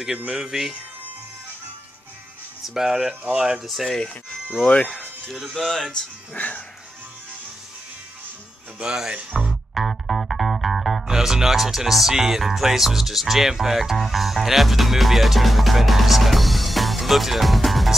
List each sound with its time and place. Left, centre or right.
0.3 s speech: centre
2.6 s speech: centre
3.6 s speech: centre
4.1 s speech: left
5.3 s speech: centre
6.3 s speech: left
8.8 s speech: centre
9.5 s music: centre
11.1 s speech: centre